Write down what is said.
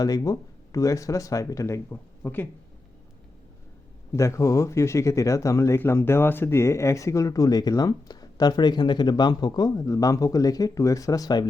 লিখবো 2x plus 5 এটা লিখবো। ওকে, দেখো প্রিয় শিক্ষার্থীরা, তো আমরা লিখলাম দেওয়া আছে দিয়ে x equal to 2 লিখলাম। তারপরে এখানে দেখো এটা বাম পক্ষ লিখে 2x plus 5।